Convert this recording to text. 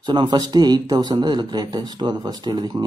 So நம்ம first 8000 தான் இதில் கிரேட்டஸ்ட்டு, அதை ஃபஸ்ட்டு எழுதிக்கிங்க.